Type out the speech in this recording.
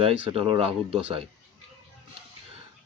দেয়, সেটা হলো রাহুর দশায়।